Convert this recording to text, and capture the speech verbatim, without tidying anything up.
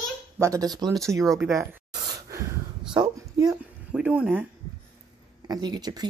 About to discipline the two-year-old be back. So, yep, we doing that. After you get your piece.